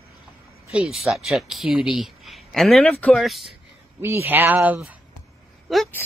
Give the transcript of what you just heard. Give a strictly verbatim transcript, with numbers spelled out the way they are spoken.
He's such a cutie. And then, of course, we have, whoops,